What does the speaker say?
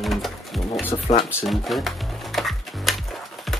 Got lots of flaps in here.